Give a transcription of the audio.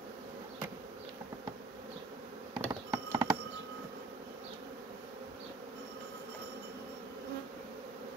(no speech)